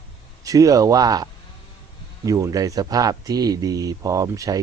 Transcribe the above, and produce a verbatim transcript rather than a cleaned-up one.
เชื่อว่าอยู่ในสภาพที่ดีพร้อมใช้